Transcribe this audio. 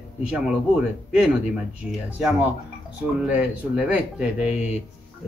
Diciamolo pure, pieno di magia. Siamo sulle vette dei